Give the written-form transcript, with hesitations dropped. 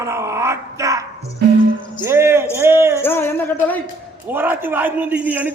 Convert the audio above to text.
ஆட்டா. ஏய் ஏய். ஏன், என்ன கட்டளை? போராட்டி வாங்கி வந்து நீ எனக்கு.